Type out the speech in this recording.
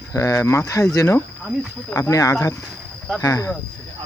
মাথায় যেন আপনি আঘাত, হ্যাঁ।